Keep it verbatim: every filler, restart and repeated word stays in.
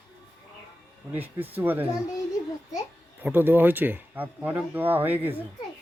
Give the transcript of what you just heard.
Police কিচ্ছু বলেনি। Photo দেওয়া হয়েছে? আর ফটক দেওয়া হয়ে গেছে।